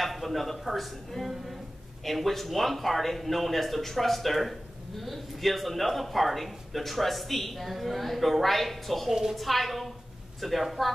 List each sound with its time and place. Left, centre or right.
0.0 s a man's voice: centre
9.1 s a woman's voice: centre
9.4 s a man's voice: centre